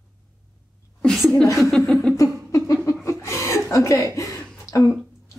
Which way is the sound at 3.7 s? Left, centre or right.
Left.